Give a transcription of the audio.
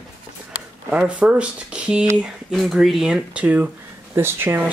Our first key ingredient to this channel